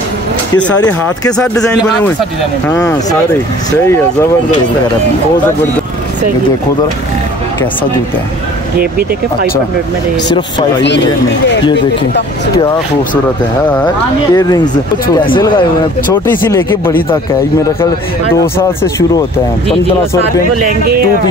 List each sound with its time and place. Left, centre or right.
0.6 s speech: centre
8.7 s speech: right
10.8 s speech: left
14.3 s speech: centre
16.1 s speech: centre
18.3 s speech: centre